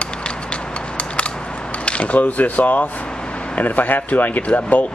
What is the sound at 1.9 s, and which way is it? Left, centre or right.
Speech, left.